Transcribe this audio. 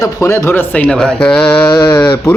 তো ফোনে ধরেছেই না ভাই। হ্যাঁ।